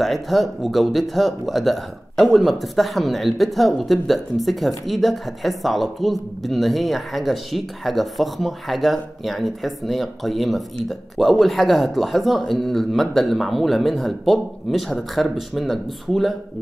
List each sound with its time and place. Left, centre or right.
0.0 s speech: centre